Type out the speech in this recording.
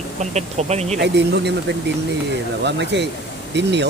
มันเป็นถมมาอย่างนี้เหรอ ไอ้ดินพวกนี้มันเป็นดินนี่แบบว่าไม่ใช่ดินเหนียว